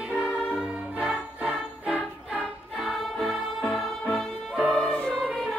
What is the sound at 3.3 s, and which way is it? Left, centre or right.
Music, centre.